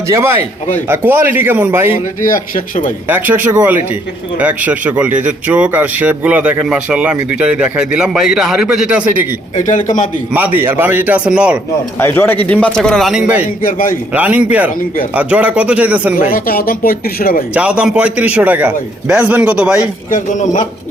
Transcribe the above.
জিয়া ভাই, হ্যাঁ ভাই। কোয়ালিটি কেমন ভাই? কোয়ালিটি 100 100 ভাই। 100 100 কোয়ালিটি, 100 100 কোয়ালিটি। এই যে চোখ আর শেপ গুলো দেখেন মাশাআল্লাহ, আমি দুইটাই দেখাই দিলাম ভাই। এটা হাড়ির পে যেটা আছে এটা কি? এটা হলো মাদি। মাদি, আর বামে যেটা আছে নর। নর। আর এই জোড়া কি ডিম বাচ্চা করা রানিং ভাই? রানিং পেয়ার ভাই। Running pair. Running pair. আর জোড়া কত চাইতেছেন ভাই? জোড়াটা দাম 3500 টাকা ভাই। চাও দাম 3500 টাকা। ভাই। বেচবেন কত ভাই? আজকের জন্য মাত্র।